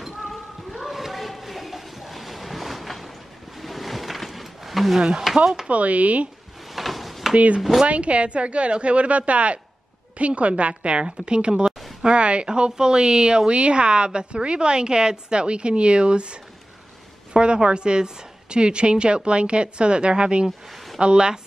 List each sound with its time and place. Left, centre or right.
0.3 s a sound: centre
3.5 s wild animals: centre
4.9 s a woman's voice: centre
5.7 s a woman's voice: right
6.7 s drawer open or close: centre
7.3 s a woman's voice: right
12.4 s a woman's voice: right
17.3 s a sound: right
17.6 s a woman's voice: right